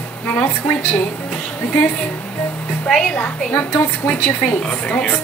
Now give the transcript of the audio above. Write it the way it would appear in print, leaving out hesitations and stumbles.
No, don't squinch it. Like this. Why are you laughing? No, don't squinch your face. Don't.